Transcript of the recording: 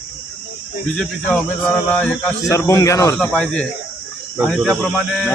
बीजेपीच्या उमेदवाराला एका sir, boom घ्या ना वरती. असला पाहिजे आणि त्याप्रमाणे.